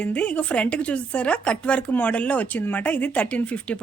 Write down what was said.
ఇక ఫ్రంట్కి చూసారా, కట్ వర్క్ మోడల్లో వచ్చిందన్నమాట. ఇది 1350.